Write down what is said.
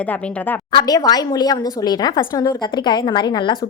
அப்படின்றத அப்படியே வாய் மொழியாக வந்து சொல்லிடுறேன். ஃபர்ஸ்ட் வந்து ஒரு கத்திரிக்காயை இந்த மாதிரி நல்லா சுட்டு